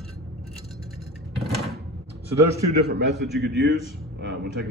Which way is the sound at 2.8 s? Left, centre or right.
Right.